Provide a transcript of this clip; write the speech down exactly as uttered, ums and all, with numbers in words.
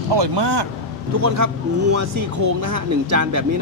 อร่อยมาก ทุกคนครับงัวซี่โครงนะฮะหนึ่งจานแบบนี้.